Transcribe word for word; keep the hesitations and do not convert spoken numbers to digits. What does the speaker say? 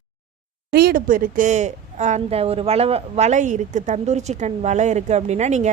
கறியடுப்பு இருக்குது, அந்த ஒரு வலை வலை இருக்குது, தந்தூரி சிக்கன் வலை இருக்குது அப்படின்னா நீங்கள்.